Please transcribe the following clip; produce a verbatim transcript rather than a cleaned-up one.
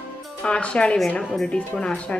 ആശാളി വേണം, ഒരു ടീസ്പൂൺ ആശാളി.